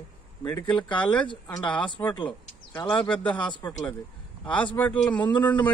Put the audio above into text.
Medical college and hospital, చాలా పెద్ద hospital అది. హాస్పిటల్ ముందు నుండి.